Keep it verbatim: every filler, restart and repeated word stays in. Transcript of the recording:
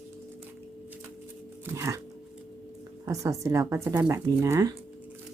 นี่ค่ะ พอสอดเสร็จแล้วก็จะได้แบบนี้นะ